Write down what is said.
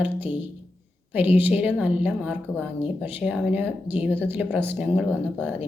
പരീക്ഷയിൽ നല്ല മാർക്ക് വാങ്ങി. പക്ഷേ അവന് ജീവിതത്തിൽ പ്രശ്നങ്ങൾ വന്നപ്പോൾ.